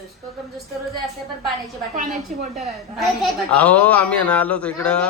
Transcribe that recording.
कोकम juice तर रोज असते, पण पाण्याची बाटली. पाण्याची बॉटल आहे. अहो, आम्ही ना आलो होतो इकडं.